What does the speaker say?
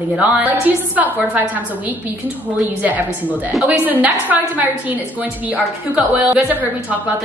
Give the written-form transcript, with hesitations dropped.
It on. I like to use this about 4 to 5 times a week, but you can totally use it every single day. Okay, so the next product in my routine is going to be our Cocoa Oil. You guys have heard me talk about